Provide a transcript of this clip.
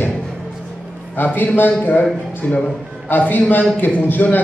Afirman que funciona.